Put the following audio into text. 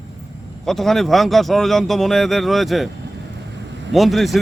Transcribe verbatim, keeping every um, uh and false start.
কতখানি ভয়ঙ্কর ষড়যন্ত্র মনে এদের রয়েছে। মন্ত্রী।